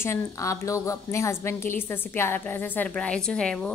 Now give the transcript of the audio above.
आप लोग अपने हस्बैंड के लिए इस तरह से प्यारा प्यारा सा सरप्राइज़ जो है वो।